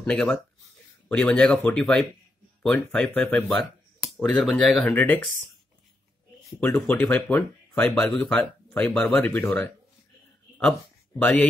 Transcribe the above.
के बाद, और ये बन जाएगा 45.555 बार, और इधर बन जाएगा 100x equal to 45.5 बार, क्योंकि 5 बार बार रिपीट हो रहा है। अब बारी आई।